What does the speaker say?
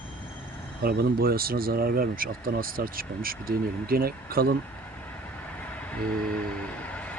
Arabanın boyasına zarar vermemiş. Alttan astar çıkmamış. Bir deneyelim. Gene kalın.